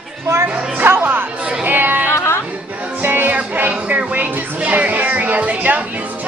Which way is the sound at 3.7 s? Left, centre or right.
Right.